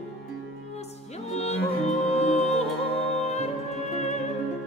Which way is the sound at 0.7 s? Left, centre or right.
Left.